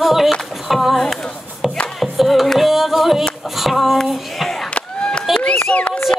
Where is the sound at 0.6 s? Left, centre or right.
Centre.